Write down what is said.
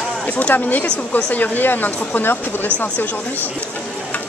Et pour terminer, qu'est-ce que vous conseilleriez à un entrepreneur qui voudrait se lancer aujourd'hui?